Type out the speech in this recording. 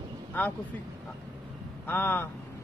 Ah, Kofi. Ah.